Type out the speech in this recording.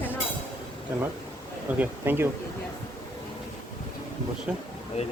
Cannot. Okay, thank you. বসে।